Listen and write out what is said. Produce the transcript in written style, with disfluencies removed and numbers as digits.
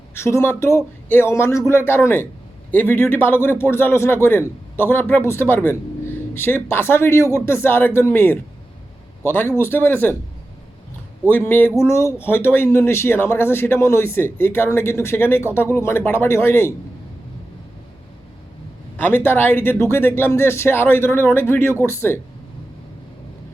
শুধুমাত্র এই অমানুষগুলোর কারণে। এই ভিডিওটি ভালো করে পর্যালোচনা করেন, তখন আপনারা বুঝতে পারবেন। সে পাশা ভিডিও করতেছে আর একজন মেয়ের কথা কি বুঝতে পেরেছেন? ওই মেয়েগুলো হয়তোবা ইন্দোনেশিয়ান, আমার কাছে সেটা মনে হয়েছে, এই কারণে কিন্তু সেখানে এই কথাগুলো মানে বাড়াবাড়ি হয় নাই। আমি তার আইডিতে ঢুকে দেখলাম যে সে আরও এই ধরনের অনেক ভিডিও করছে।